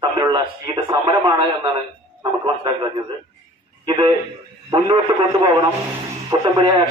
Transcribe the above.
തമ്മിലുള്ള ശീത സമരമാണ് എന്നാണ് നമുക്ക് മനസ്സിലാക്കാൻ കഴിഞ്ഞത്. ഇത് മുന്നോട്ട് കൊണ്ടുപോകണം. പുത്തൻപീടിക.